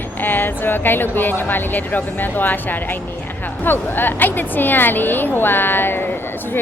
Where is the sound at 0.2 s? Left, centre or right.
Left.